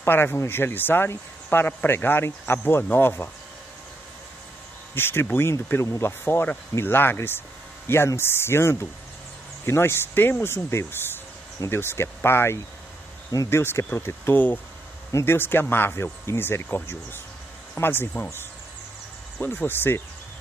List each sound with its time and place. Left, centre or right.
0.0 s speech: left
4.9 s speech: left
14.3 s speech: left
19.4 s speech: left